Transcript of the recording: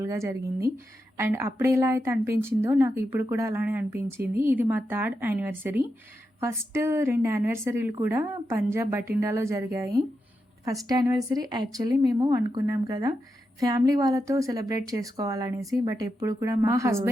జరిగింది. అండ్ అప్పుడు ఎలా అయితే అనిపించిందో నాకు ఇప్పుడు కూడా అలానే అనిపించింది. ఇది మా third anniversary. First 2 యానివర్సరీలు కూడా పంజాబ్ బటిండాలో జరిగాయి. First anniversary actually మేము అనుకున్నాం కదా ఫ్యామిలీ వాళ్ళతో సెలబ్రేట్ చేసుకోవాలనేసి, బట్ ఎప్పుడు కూడా మా హస్బెండ్.